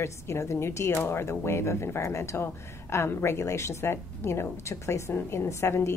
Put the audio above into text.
It's, you know, the New Deal or the wave of environmental regulations that, you know, took place in the 70s.